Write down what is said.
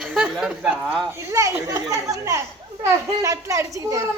இருந்தா இல்ல இல்ல, தட்டுல அடிச்சுக்கிட்டு.